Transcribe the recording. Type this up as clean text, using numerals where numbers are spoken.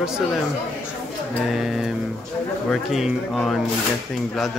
Jerusalem, working on getting blood.